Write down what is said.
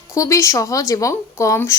খুবই সহজ এবং কম।